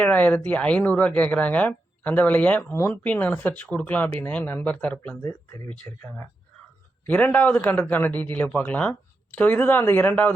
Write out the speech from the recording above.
17,500 ரூவா கேட்குறாங்க. அந்த விலையை முன்பின் அனுசரித்து கொடுக்கலாம் அப்படின்னு நண்பர் தரப்புலேருந்து தெரிவிச்சிருக்காங்க. இரண்டாவது கன்றுக்கான டீட்டெயிலை பார்க்கலாம். ஸோ இதுதான் அந்த இரண்டாவது.